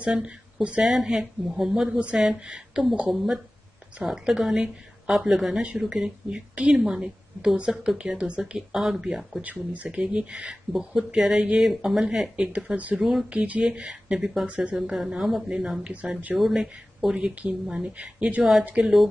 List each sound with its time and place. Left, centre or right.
0.0 s speech: centre
1.9 s a woman's voice: right
3.1 s speech: centre
5.6 s speech: centre
9.4 s speech: right
11.6 s speech: centre; by 12.9 s right
12.9 s speech: centre
13.3 s speech: right
14.8 s a woman's voice: centre
15.8 s speech: right
16.3 s speech: centre
17.1 s speech: centre